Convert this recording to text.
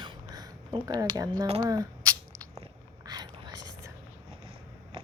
손가락이 안 나와. 아이고, 맛있어.